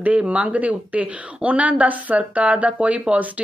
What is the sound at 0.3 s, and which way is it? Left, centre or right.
A woman's voice, right.